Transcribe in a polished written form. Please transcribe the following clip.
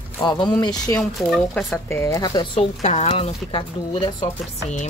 Ó, vamos mexer um pouco essa terra pra soltar, ela não ficar dura só por cima.